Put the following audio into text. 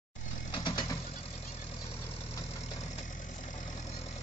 (no speech)